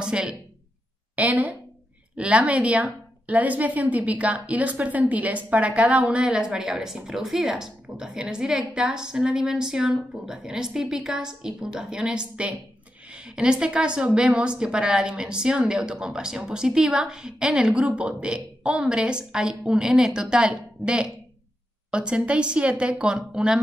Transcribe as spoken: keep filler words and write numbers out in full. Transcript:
El N, la media, la desviación típica y los percentiles para cada una de las variables introducidas, puntuaciones directas en la dimensión, puntuaciones típicas y puntuaciones T. En este caso vemos que para la dimensión de autocompasión positiva, en el grupo de hombres hay un N total de ochenta y siete con una